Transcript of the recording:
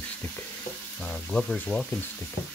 Stick, glover's walking stick.